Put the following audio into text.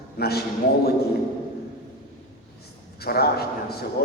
Нашій молоді, вчорашня, сьогодні.